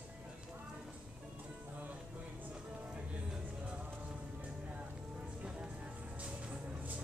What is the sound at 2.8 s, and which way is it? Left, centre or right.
Music, centre.